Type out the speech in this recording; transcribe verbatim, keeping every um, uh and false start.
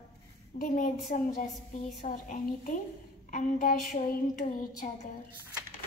They made some recipes or anything and they're showing to each other.